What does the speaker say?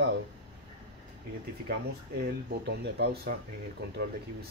Identificamos el botón de pausa en el control de Kiwi.